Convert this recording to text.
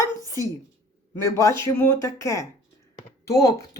Вранці ми бачимо таке. Тобто,